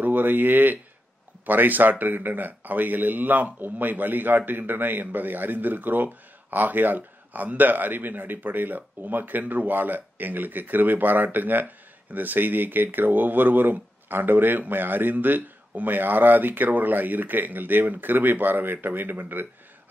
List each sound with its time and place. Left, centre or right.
0.0 s speech: right